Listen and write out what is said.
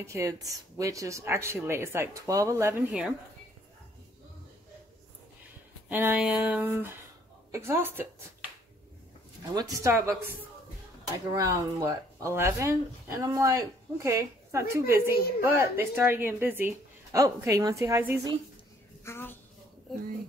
Kids, which is actually late. It's like 12:11 here. And I am exhausted. I went to Starbucks like around, what, 11? And I'm like, okay, it's not too busy, but they started getting busy. Oh, okay, you want to say hi, Zizi? Hi. Hi.